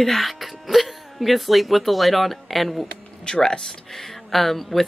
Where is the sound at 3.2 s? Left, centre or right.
Left.